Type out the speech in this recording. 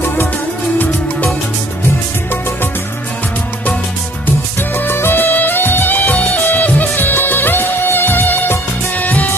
(no speech)